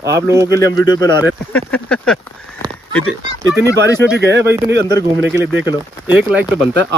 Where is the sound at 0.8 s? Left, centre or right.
Centre.